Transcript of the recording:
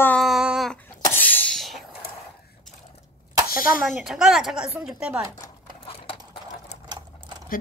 잠깐만요. 잠깐만, 잠깐 손 좀 떼봐요.